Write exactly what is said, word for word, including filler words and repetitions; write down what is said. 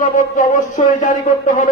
অবশ্যই জারি করতে হবে।